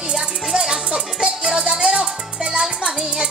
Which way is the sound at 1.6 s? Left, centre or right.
Right.